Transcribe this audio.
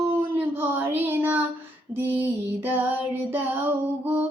ভরে না, দিদার দাও গো।